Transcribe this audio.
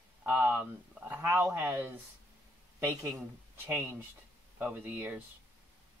How has baking changed over the years?